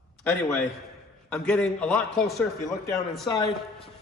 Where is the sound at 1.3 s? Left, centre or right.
Centre.